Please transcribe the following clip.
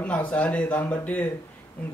నాకు శాలరీ దాన్ని బట్టి.